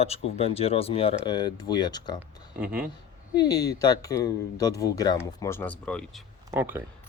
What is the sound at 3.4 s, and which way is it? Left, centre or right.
Speech, centre.